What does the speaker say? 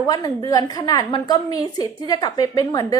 ว่า 1 เดือนขนาดมันก็มีสิทธิ์ที่จะกลับไปเป็นเหมือนเดิม